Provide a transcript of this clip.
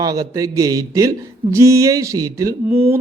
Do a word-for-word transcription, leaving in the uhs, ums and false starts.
ഭാഗത്തെ ഗേറ്റിൽ G I ഷീറ്റിൽ മൂന്ന്.